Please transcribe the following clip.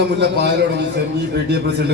മുന്നേ പായൽ തുടങ്ങി semi PTA president.